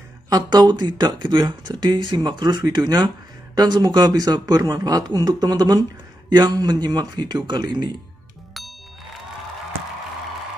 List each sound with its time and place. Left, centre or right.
0.3 s speech: right